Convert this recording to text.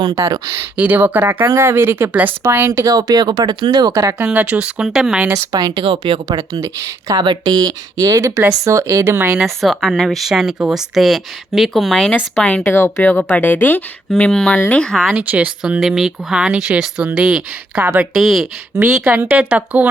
ఉంటారు. ఇది ఒక రకంగా వీరికి ప్లస్ పాయింట్గా ఉపయోగపడుతుంది, ఒక రకంగా చూసుకుంటే మైనస్ పాయింట్గా ఉపయోగపడుతుంది. కాబట్టి ఏది ప్లస్ ఏది మైనస్ అన్న విషయానికి వస్తే మీకు మైనస్ పాయింట్గా ఉపయోగపడేది మిమ్మల్ని హాని చేస్తుంది, మీకు హాని చేస్తుంది. కాబట్టి మీకంటే తక్కువ.